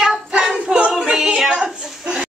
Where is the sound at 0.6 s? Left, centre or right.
Right.